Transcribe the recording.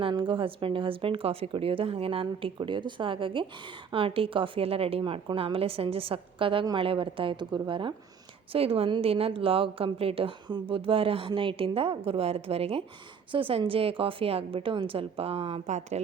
ನನಗೂ husband coffee ಕುಡಿಯೋದು, ಹಾಗೆ ನಾನು ಟೀ ಕುಡಿಯೋದು. ಸೊ ಹಾಗಾಗಿ ಟೀ ಕಾಫಿ ಎಲ್ಲ ರೆಡಿ ಮಾಡ್ಕೊಂಡು ಆಮೇಲೆ ಸಂಜೆ ಸಕ್ಕತ್ತಾಗಿ ಮಳೆ ಬರ್ತಾಯಿತ್ತು ಗುರುವಾರ. ಸೊ ಇದು ಒಂದು ದಿನದ ವ್ಲಾಗ್ ಕಂಪ್ಲೀಟ್, ಬುಧವಾರ ನೈಟಿಂದ ಗುರುವಾರದವರೆಗೆ. ಸೊ ಸಂಜೆ ಕಾಫಿ ಆಗಿಬಿಟ್ಟು ಒಂದು ಸ್ವಲ್ಪ ಪಾತ್ರೆ.